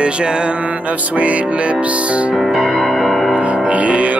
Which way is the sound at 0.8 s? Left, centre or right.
Right.